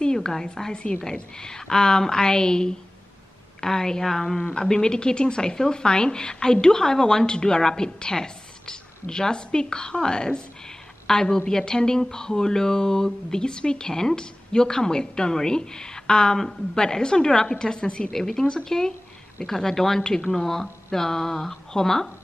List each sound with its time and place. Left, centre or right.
0.0 s speech: centre
18.1 s speech: centre